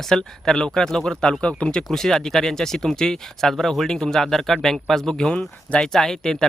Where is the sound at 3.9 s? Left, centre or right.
Left.